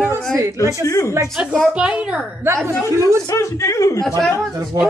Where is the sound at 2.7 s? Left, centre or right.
Right.